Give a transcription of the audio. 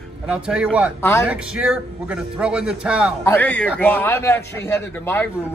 And I'll tell you what, next year, we're going to throw in the towel. There you go. Well, I'm actually headed to my room.